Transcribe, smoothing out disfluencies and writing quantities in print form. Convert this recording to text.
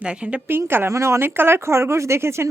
দেখেন এটা pink colour, মানে অনেক কালার খরগোশ দেখেছেন।